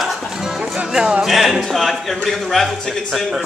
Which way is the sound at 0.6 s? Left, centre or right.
Right.